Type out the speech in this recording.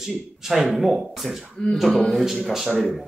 し、社員にも貸せるじゃん。ちょっとお値打ちに貸してあげるも。